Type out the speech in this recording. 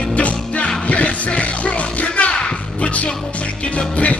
Don't die. Yes, cross cannot. But you won't make it a pit.